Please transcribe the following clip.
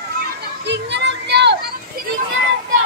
ഇങ്ങനല്ല.